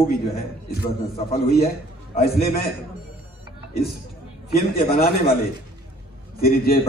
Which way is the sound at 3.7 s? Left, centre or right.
Left.